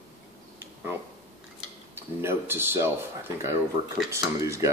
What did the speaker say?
Well, note to self, I think I overcooked some of these guys.